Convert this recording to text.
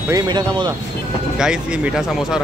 भैया मीठा समोसा। गाइस ये मीठा समोसा।